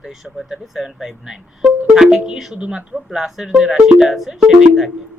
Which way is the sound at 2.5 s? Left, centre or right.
Right.